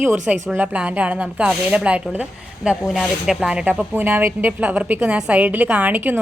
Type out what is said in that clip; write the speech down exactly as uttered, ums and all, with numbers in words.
ഈ ഒരു സൈസിലുള്ള പ്ലാന്റ് ആണ് നമുക്ക് അവൈലബിൾ ആയിട്ടുള്ളത്. ഇതാ പൂനാവെറ്റിന്റെ പ്ലാന്റ് കേട്ടോ. അപ്പോൾ പൂനാവെറ്റിന്റെ ഫ്ലവർ പിക്ക് ഞാൻ സൈഡിൽ കാണിക്കുന്നു.